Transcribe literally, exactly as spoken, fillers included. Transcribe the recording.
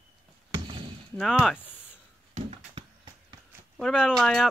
Nice. What about a layup?